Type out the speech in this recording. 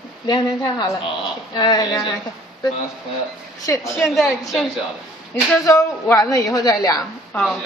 量量看好了，哎，量量看。对，现在你说完了以后再量啊。